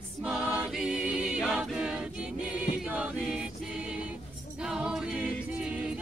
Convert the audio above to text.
Maria Virgini, gaudete, gaudete.